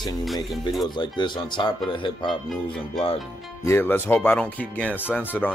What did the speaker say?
Continue making videos like this on top of the hip-hop news and blogging. Yeah, let's hope I don't keep getting censored on.